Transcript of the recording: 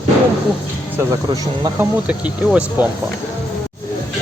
Помпу, це закручено на хомутики, і ось помпа.